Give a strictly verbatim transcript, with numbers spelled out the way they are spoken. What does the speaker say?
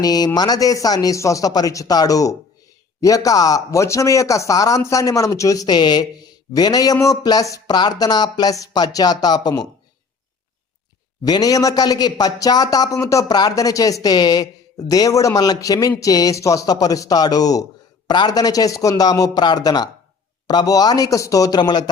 మన దేశాన్ని స్వస్థపరుచుతాడు. ఈ యొక్క వచనం యొక్క సారాంశాన్ని మనం చూస్తే, వినయము ప్లస్ ప్రార్థన ప్లస్ పశ్చాత్తాపము. వినయము కలిగి పశ్చాత్తాపముతో ప్రార్థన చేస్తే దేవుడు మనల్ని క్షమించి స్వస్థపరుస్తాడు. ప్రార్థన చేసుకుందాము. ప్రార్థన. ప్రభువా, నీకు స్తోత్రములు.